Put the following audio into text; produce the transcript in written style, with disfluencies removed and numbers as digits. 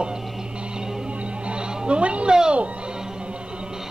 The window!